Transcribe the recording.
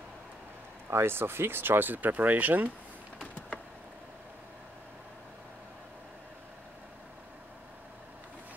Isofix, child seat preparation.